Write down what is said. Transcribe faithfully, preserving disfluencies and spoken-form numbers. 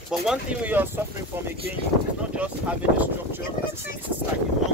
But one thing we are suffering from again is not just having the structure. As you see, this is like a long